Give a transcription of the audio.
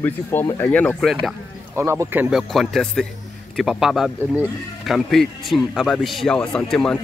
Bɛsi fam, ɛnyɛ nɔkorɛ da. Honorable Ken bɛ contest. Nti papa aba ne campaign team aba bɛhyia wɔ Asante.